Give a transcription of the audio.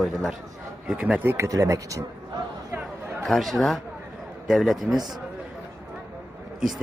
Koydular. Hükümeti kötülemek için. Karşıda devletimiz.